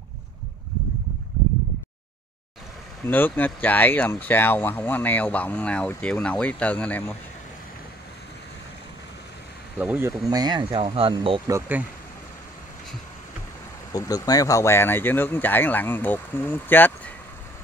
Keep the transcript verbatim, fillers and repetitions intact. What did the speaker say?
Nước nó chảy làm sao mà không có neo bọng nào chịu nổi hết trơn anh em ơi. Lủi vô trong mé làm sao hên buộc được cái buộc được mấy phao bè này chứ nước nó chảy lặn buộc muốn chết.